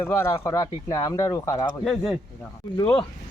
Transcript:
ব্যবহার আর করা ঠিক না, আমরারও খারাপ হইছে। জি, জি। নো।